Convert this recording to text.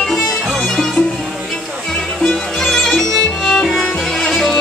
(no speech)